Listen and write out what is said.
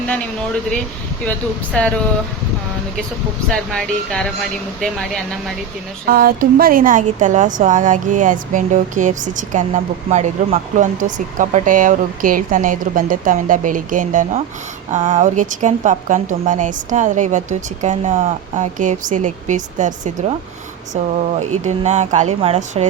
ನೀವು ನೋಡಿದ್ರಿ, ಇವತ್ತು ಉಪ್ಸಾರು, ನುಗ್ಗೆ ಸೊಪ್ಪು ಉಪ್ಸಾರು ಮಾಡಿ, ಖಾರ ಮಾಡಿ, ಮುದ್ದೆ ಮಾಡಿ, ಅನ್ನ ಮಾಡಿ ತಿನ್ನೋ. ತುಂಬ ದಿನ ಆಗಿತ್ತಲ್ವ, ಸೊ ಹಾಗಾಗಿ ಹಸ್ಬೆಂಡು KFC ಚಿಕನ್ನ book ಮಾಡಿದರು. ಮಕ್ಕಳು ಅಂತೂ ಸಿಕ್ಕಾಪಟ್ಟೆ ಅವರು ಕೇಳ್ತಾನೆ ಇದ್ದರು ಬಂದತ್ತಾವಿಂದ ಬೆಳಿಗ್ಗೆಯಿಂದನೂ. ಅವ್ರಿಗೆ ಚಿಕನ್ ಪಾಪ್ಕಾರ್ನ್ ತುಂಬಾ ಇಷ್ಟ. ಆದರೆ ಇವತ್ತು chicken KFC leg piece ತರಿಸಿದ್ರು. So ಇದನ್ನು ಖಾಲಿ ಮಾಡೋಷ್ಟರಲ್ಲಿ.